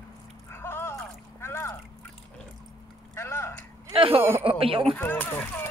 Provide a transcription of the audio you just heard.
Hello. Hello. โอ้โหยง โชว์โชว์